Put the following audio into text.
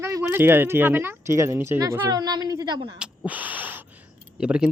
ঠিক আছে, ঠিক আছে, ঠিক আছে, নিচে গিয়ে বসো। না, আমি নিচে যাবো না। এবারে কিন্তু।